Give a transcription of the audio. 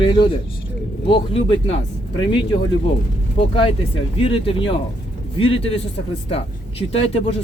Люди, Бог любить нас, прийміть Його любов, покайтеся, вірите в Нього, вірите в Ісуса Христа, читайте Боже.